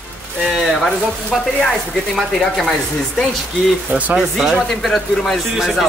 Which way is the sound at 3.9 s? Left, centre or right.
Right.